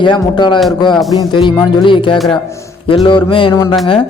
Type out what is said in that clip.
ஏன் முட்டாளாக இருக்கோ அப்படின்னு தெரியுமான்னு சொல்லி கேட்குறா. எல்லோருமே என்ன பண்ணுறாங்க?